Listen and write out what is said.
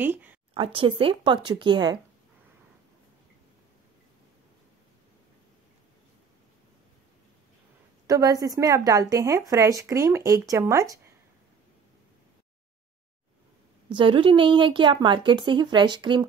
अच्छे से पक चुकी है। तो बस इसमें अब डालते हैं फ्रेश क्रीम 1 चम्मच। ज़रूरी नहीं है कि आप मार्केट से ही फ्रेश क्रीम।